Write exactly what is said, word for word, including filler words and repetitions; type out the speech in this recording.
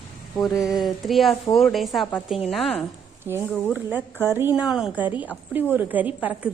ஒரு three R four டேஸாக பார்த்தீங்கன்னா எங்கள் ஊரில் கறினாலும் கறி, அப்படி ஒரு கறி பறக்குது.